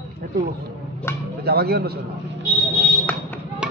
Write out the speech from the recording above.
সেইটো বস্তু। যাবা কিমান বছৰ?